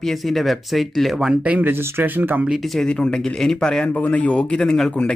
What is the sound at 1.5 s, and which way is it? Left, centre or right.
Speech, right.